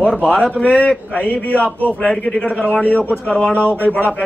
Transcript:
और भारत में कहीं भी आपको फ्लाइट की टिकट करवानी हो, कुछ करवाना हो, कहीं बड़ा।